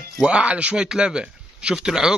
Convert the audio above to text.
وقع على شوية لبن. شفت العروق؟